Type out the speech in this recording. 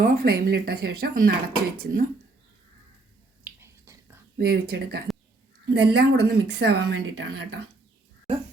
Law ഫ്ലെയിമിലിട്ട ശേഷം ഒന്ന് അടച്ചു വെച്ചൊന്ന് വേവിച്ചെടുക്കാം. ഇതെല്ലാം കൂടെ ഒന്ന് മിക്സ് ആവാൻ വേണ്ടിയിട്ടാണ് കേട്ടോ.